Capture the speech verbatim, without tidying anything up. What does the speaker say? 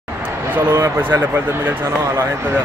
Un saludo especial de parte de Miguel Sanó a la gente de